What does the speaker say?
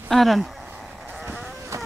Aran.